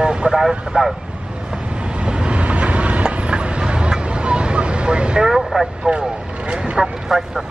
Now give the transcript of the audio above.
ក្តៅក្តៅ គុយទាវសាច់គោ ញីស៊ុបសាច់ស